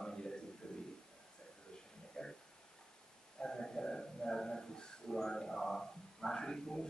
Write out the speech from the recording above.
Mennyire tükrözi ezeket az eseményeket. Ennek mellett meg fog szólalni a második.